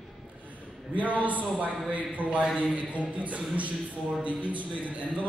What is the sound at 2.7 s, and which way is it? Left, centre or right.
A man's voice, right.